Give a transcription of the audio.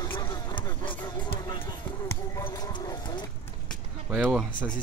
Huevo, así.